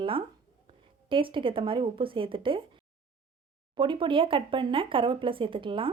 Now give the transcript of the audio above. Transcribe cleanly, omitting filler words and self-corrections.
டேஸ்ட்டுக்கு ஏற்ற மாதிரி உப்பு சேர்த்துட்டு பொடி பொடியாக கட் பண்ண கருவேப்பிலை சேர்த்துக்கலாம்.